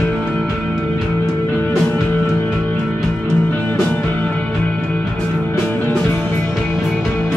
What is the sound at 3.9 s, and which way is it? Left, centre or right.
Music, centre.